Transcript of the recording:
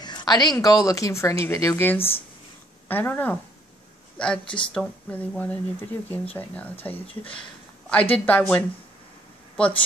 I didn't go looking for any video games. I don't know. I just don't really want any video games right now, to tell you the truth. I did buy one. Well,